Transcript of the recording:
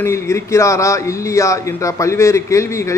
இருக்கிறாரா இல்லையா என்ற பல்வேறு கேள்விகள்.